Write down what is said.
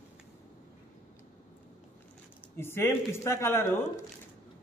ఈ సేమ్ పిస్తా కలరు.